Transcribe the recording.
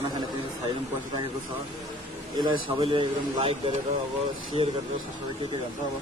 खाने पैसा छैन, बसिराखेको छ। यसलाई सबैले एकदम लाइक गरेर अब सेयर गरेर सब्सक्राइब के के भन्छ अब।